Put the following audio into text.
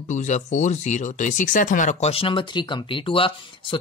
2 4 0। तो इसी के साथ हमारा question number 3 complete हुआ। सो।